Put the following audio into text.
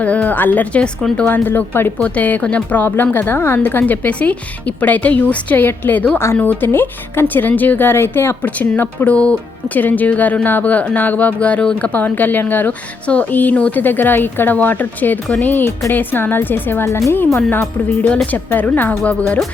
అల్లరి చేసుకుంటూ అందులో పడిపోతే కొంచెం ప్రాబ్లం కదా, అందుకని చెప్పేసి ఇప్పుడైతే యూస్ చేయట్లేదు ఆ నూతిని. కానీ చిరంజీవి గారు అయితే అప్పుడు చిన్నప్పుడు చిరంజీవి గారు, నాగబాబు గారు, ఇంకా పవన్ కళ్యాణ్ గారు, సో ఈ నూతి దగ్గర ఇక్కడ వాటర్ చేదుకొని ఇక్కడే స్నానాలు చేసేవాళ్ళని మొన్న అప్పుడు వీడియోలో చెప్పారు నాగబాబు గారు.